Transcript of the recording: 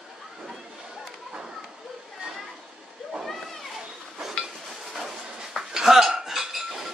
Ha!